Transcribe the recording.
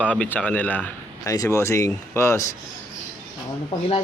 Pakabit sa kanila. Ay si Bossing. Boss. Ano pa ginagawa?